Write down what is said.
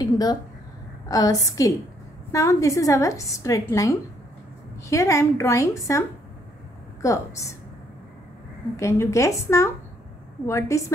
The skill. Now this is our straight line. Here I am drawing some curves. Can you guess now what this